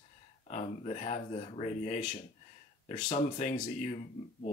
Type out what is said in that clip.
that have the radiation. There's some things that you will